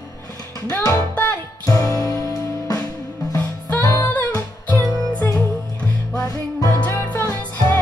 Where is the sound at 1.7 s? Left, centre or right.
Left.